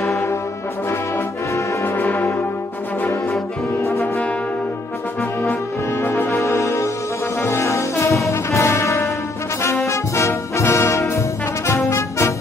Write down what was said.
(no speech)